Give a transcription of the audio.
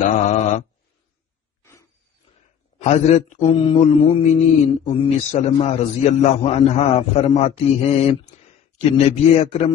हज़रत उम्मुल मोमिनीन उम्मी सलमा रज़ी अल्लाह अन्हा फरमाती हैं कि नबी अकरम।